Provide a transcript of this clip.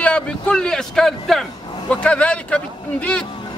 بكل أشكال الدعم، وكذلك بالتنديد.